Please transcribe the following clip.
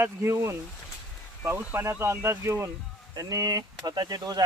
घेऊन, पाऊस पाण्याचा अंदाज घेऊन त्यांनी खताचे डोस.